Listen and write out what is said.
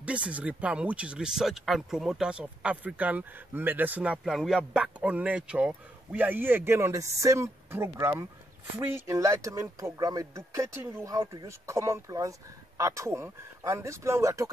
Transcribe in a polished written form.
This is Repam, which is Research and Promoters of African Medicinal Plant. We are back on nature. We are here again on the same program, free enlightenment program, educating you how to use common plants at home. And this plant we are talking